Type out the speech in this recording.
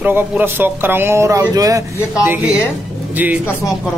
का पूरा शौक कराऊंगा। और आप जो है ये काबली है जी, इसका शौक करो।